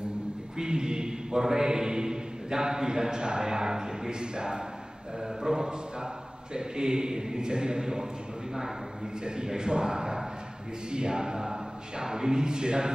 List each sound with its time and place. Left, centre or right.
0.6 s mantra: right
5.2 s a man's voice: centre
9.2 s speech: right